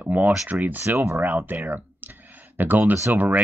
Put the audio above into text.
Wall Street silver out there. The gold to silver